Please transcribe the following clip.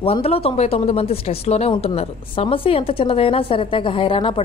100లో 99 మంది స్ట్రెస్లోనే ఉంటున్నారు. సమస్య ఎంత చిన్నదైనా సరే తెగ హైరానా.